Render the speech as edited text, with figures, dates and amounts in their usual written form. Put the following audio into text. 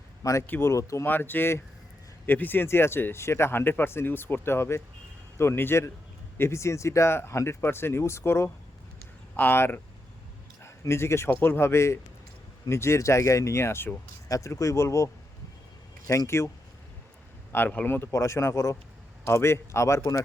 মানে কি বলবো, তোমার যে এফিসিয়েন্সি আছে সেটা 100% ইউজ করতে হবে। তো নিজের এফিসিয়েন্সিটা 100% ইউজ করো আর নিজেকে সফলভাবে নিজের জায়গায় নিয়ে আসো, এতটুকুই বলবো। Thank you. আর ভালো মতো পড়াশোনা করো, হবে আবার কোনো।